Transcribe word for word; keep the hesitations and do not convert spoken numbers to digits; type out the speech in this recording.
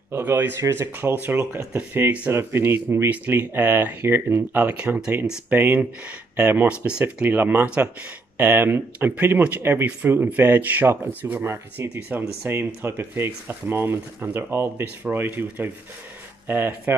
Well guys, here's a closer look at the figs that I've been eating recently uh, here in Alicante in Spain, uh, more specifically La Mata. Um, and pretty much every fruit and veg shop and supermarket seems to be selling the same type of figs at the moment, and they're all this variety, which I've uh, found.